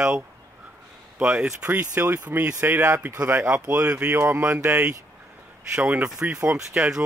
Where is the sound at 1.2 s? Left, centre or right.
Centre.